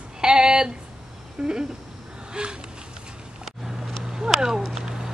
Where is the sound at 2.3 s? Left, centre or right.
Right.